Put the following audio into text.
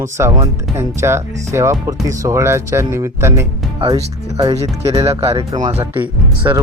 सावंत यांच्या सेवापूर्ती सोहळ्याच्या निमित्ताने आयोजित केलेल्या कार्यक्रमासाठी सर्व.